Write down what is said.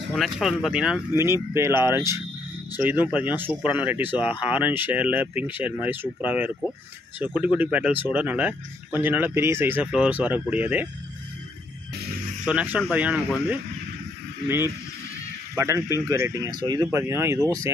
So next வந்து பார்த்தீங்கன்னா mini பேல் ஆரஞ்சு. ஸோ இதுவும் பார்த்தீங்கன்னா சூப்பரான variety. So orange ஷேடில் pink shade மாதிரி சூப்பராகவே இருக்கும். ஸோ குட்டி குட்டி பெட்டல்ஸோட நல்லா கொஞ்சம் நல்லா பெரிய சைஸாக ஃப்ளவர்ஸ் வரக்கூடியது. So next one பார்த்தீங்கன்னா நமக்கு வந்து mini button pink வெரைட்டிங்க. So இது பார்த்தீங்கன்னா இதுவும் சேம்.